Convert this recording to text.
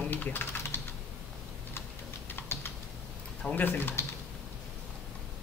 옮길게요. 다 옮겼습니다.